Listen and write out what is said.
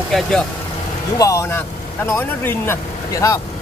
Ok chưa? Vú bò nè, ta nói nó rin nè, anh chị thấy không?